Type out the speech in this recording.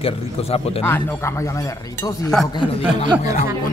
Qué rico sapo tenés. Ah, no, cama, ya me derrito, sí, porque lo digo una mujer a uno.